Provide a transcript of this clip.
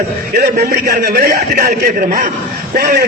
ஏதோ பொம்மிடிக்காரங்க விளையாட்டுக்காக கேட்கிறோமா? கோவை.